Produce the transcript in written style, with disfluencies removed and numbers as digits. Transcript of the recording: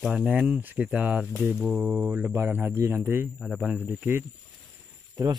Panen sekitar di Lebaran Haji nanti ada panen sedikit. Terus.